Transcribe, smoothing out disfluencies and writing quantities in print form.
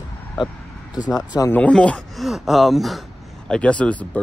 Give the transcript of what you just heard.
That does not sound normal. I guess it was the